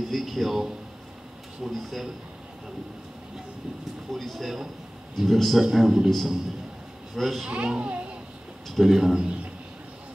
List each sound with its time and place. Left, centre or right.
0.1 s a man's voice: centre
4.1 s a man's voice: centre
5.6 s speech: centre
6.0 s a man's voice: centre
7.4 s a child's voice: right
8.6 s speech: centre
9.2 s a sound: right